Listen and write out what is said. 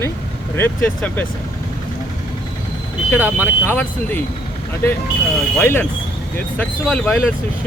Rape చేసి చంపేశారు. ఇక్కడ మనకు కావాల్సింది అంటే violence, sexual violence.